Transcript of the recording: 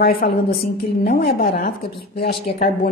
Vai falando assim que ele não é barato, que a pessoa acha que é carbono.